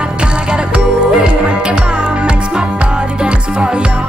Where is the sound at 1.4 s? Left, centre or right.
Right.